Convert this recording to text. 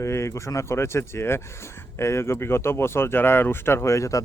ঘোষণা করেছে যে বিগত বছর যারা রোস্টার হয়েছে।